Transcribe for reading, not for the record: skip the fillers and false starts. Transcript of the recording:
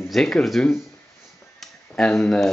Zeker doen. En